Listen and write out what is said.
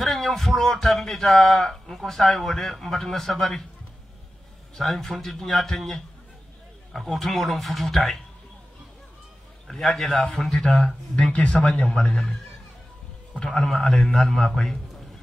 Biriŋ ɲiŋ fuloo tambita, n ko saayiŋ wo de, n batu ŋa sabari. Saayiŋ funti duniyaa te n ɲe. A ko wo tumoo loŋ n futuuta a ye. Ali ye a je le a funtita denkee sabanjaŋ bala ɲaamiŋ. Woto Alamaa Ala ye n niŋ ali maakoyi.